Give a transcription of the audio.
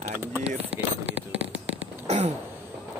Anjir, kayak gitu.